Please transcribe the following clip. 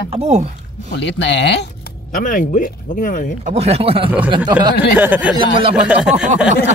Abo, kulit na eh. Tama na yun, boy. Huwag na nga eh. Abo, naman. Ganito. Ilan mo laman oh.